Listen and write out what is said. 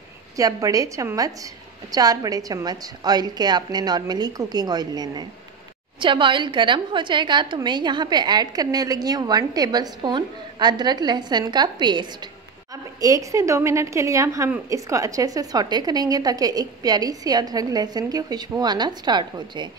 या बड़े चम्मच, 4 बड़े चम्मच ऑयल के आपने normally cooking oil लेना है। जब ऑयल गर्म हो जाएगा तो मैं यहाँ पे ऐड करने लगी हूँ 1 टेबलस्पून अदरक लहसुन का पेस्ट। अब 1 से 2 मिनट के लिए हम इसको अच्छे से सौटे करेंगे ताकि एक प्यारी सी अदरक लहसुन की खुशबू आना स्टार्ट हो जाए।